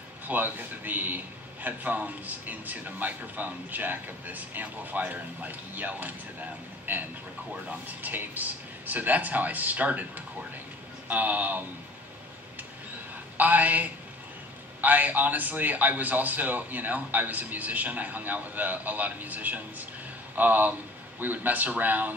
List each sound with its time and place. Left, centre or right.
0.3 s a man's voice: right
13.4 s a man's voice: right